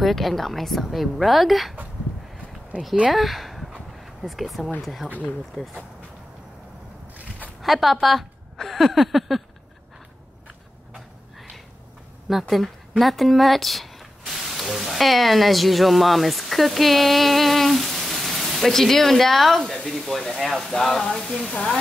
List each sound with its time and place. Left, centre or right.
0.0 s speech: centre
2.7 s speech: right
3.1 s speech: centre
7.6 s speech: centre
12.3 s speech: centre